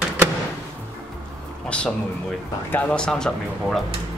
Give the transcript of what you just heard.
我信妹妹，嗱，加多30秒好啦。